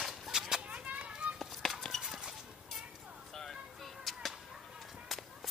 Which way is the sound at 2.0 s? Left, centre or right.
Centre.